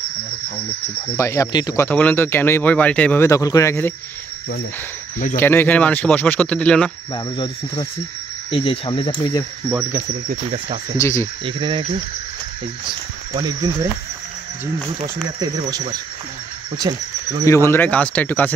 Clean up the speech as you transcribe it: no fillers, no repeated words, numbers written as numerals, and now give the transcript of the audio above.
ভাই আপনি একটু কথা বলেন তো, কেন এইভাবে বাড়িটা এইভাবে দখল করে রাখে দেয়? কেন এখানে মানুষকে বসবাস করতে দিল না? ভাই আমরা যত শুনতে পাচ্ছি, এই যে সামনে যে আপনি ওই যে বট গাছ এবং তেঁতুল গাছটা আছে, জি জি, এখানে নাকি এই অনেকদিন ধরে জিন ভূত অসুর আত্মা এদের বসবাস, বুঝছেন? প্রিয় বন্ধুরা, গাছটা একটু কাছে।